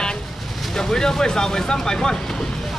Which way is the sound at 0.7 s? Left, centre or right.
Centre.